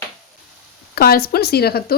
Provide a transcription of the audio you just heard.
1/4 spoon சீரகத்தூள்.